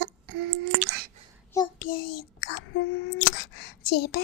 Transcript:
右边一个，嘴巴。